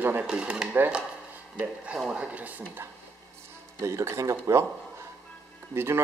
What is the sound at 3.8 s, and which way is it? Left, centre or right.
Speech, right.